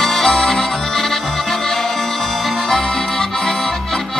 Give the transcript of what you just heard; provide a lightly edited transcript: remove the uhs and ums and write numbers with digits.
(no speech)